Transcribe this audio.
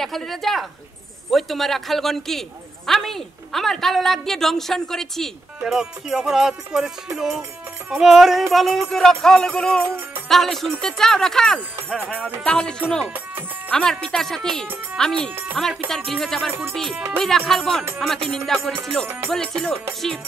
রাখাল রাজা, ওই তোমার রাখালগণ কি আমি আমার কালো লাগ দিয়ে দংশন করেছি। কেন, কি অপরাধ করেছিল আমার এই বালক রাখালগুলো? তাহলে শুনতে চাও রাখাল? হ্যাঁ হ্যাঁ, আমি তাহলে শুনো, আমার পিতার সাথে আমি আমার পিতার গৃহে যাবার পূর্বে ওই রাখালগণ আমাকে নিন্দা করেছিল, বলেছিল শিব।